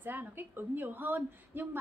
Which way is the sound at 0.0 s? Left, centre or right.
Right.